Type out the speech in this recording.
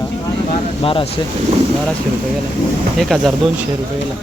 1200, 1200 रुपये गेला. 1200 रुपये गेला.